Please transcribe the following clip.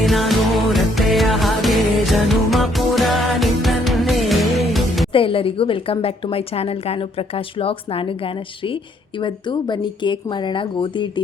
ನಾನು ರಟ್ಟೆಯ ಹಾಗೆ ಜನುಮ ಪೂರ ನಿನ್ನನ್ನೇ. ನಮಸ್ತೆ ಎಲ್ಲರಿಗೂ, welcome back to my channel Ganu Prakash vlogs. ನಾನು ಗಾನಶ್ರೀ. ಇವತ್ತು ಬನ್ನಿ ಕೇಕ್ ಮಾಡೋಣ ಗೋಧಿ ಹಿಟ್ಟಿನ.